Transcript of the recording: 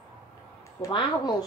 我把他弄。